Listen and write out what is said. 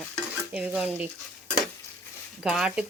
ఇవిగోండి ఘాటుకు.